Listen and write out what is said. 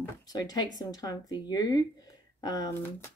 So take some time for you.